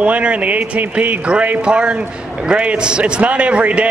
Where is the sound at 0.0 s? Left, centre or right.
Right.